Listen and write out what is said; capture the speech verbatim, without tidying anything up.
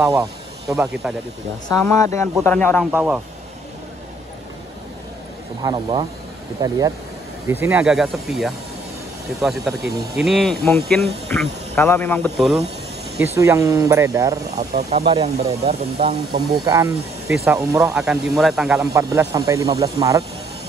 Tawaf. Coba kita lihat itu ya. Sama dengan putarannya orang tawaf. Subhanallah, kita lihat di sini agak-agak sepi ya situasi terkini. Ini mungkin kalau memang betul isu yang beredar atau kabar yang beredar tentang pembukaan visa umroh akan dimulai tanggal empat belas sampai lima belas Maret.